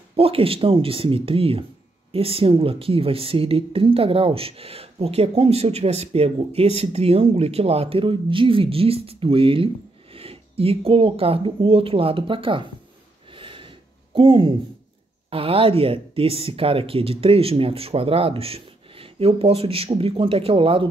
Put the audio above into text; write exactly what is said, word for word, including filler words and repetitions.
Por questão de simetria, esse ângulo aqui vai ser de trinta graus, porque é como se eu tivesse pego esse triângulo equilátero, dividido ele e colocado o outro lado para cá. Como a área desse cara aqui é de três metros quadrados, eu posso descobrir quanto é que é o lado.